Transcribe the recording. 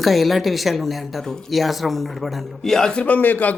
ఇంకా ఎలాంటి విషయాలు ఉన్నాయంటారు ఈ ఆశ్రమం నడపడంలో? ఈ ఆశ్రమమే కాకుండా.